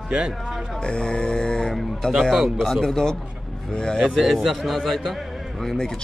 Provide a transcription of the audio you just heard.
כן. טל דיין אנדרדוג. איזה הכנעה זו הייתה? Rear naked.